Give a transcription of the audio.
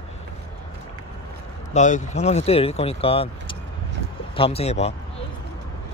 나 형광등 때 내릴 거니까 다음 생에 봐.